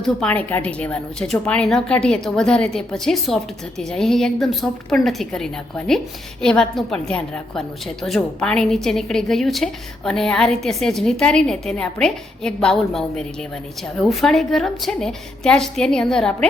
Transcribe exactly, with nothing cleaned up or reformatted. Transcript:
બધું પાણી કાઢી લેવાનું છે. જો પાણી ન કાઢીએ તો વધારે તે પછી સોફ્ટ થતી જાય. અહીં એકદમ સોફ્ટ પણ નથી કરી નાખવાની, એ વાતનું પણ ધ્યાન રાખવાનું છે. તો જો પાણી નીચે નીકળી ગયું છે અને આ રીતે સેજ નિતારીને તેને આપણે એક બાઉલમાં ઉમેરી લેવાની છે. હવે હુંફાળી ગરમ છે ને ત્યાં જ તેની અંદર આપણે